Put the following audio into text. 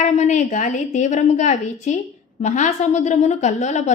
అనే గాలి తీవ్రముగా వీచి మహాసముద్రమును కల్లోల.